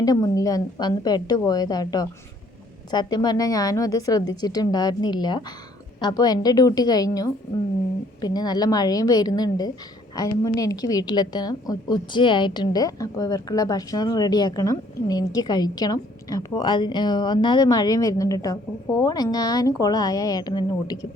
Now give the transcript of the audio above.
എന്റെ മുന്നിൽ വന്ന് പെട്ടുപോയതാട്ടോ. സത്യം പറഞ്ഞാൽ ഞാനും അത് ശ്രദ്ധിച്ചിട്ടുണ്ടായിരുന്നില്ല. അപ്പോൾ എന്റെ ഡ്യൂട്ടി കഴിഞ്ഞു. പിന്നെ നല്ല മഴയും വരുന്നുണ്ട്. അതിന് മുന്നേ എനിക്ക് വീട്ടിലെത്തണം. ഉച്ചയായിട്ടുണ്ട്. അപ്പോൾ ഇവർക്കുള്ള ഭക്ഷണം റെഡിയാക്കണം, പിന്നെ എനിക്ക് കഴിക്കണം. അപ്പോൾ അത് ഒന്നാമത് മഴയും വരുന്നുണ്ട് കേട്ടോ. അപ്പോൾ ഫോൺ എങ്ങാനും കുളമായാൽ ഏട്ടൻ എന്നെ ഓട്ടിക്കും.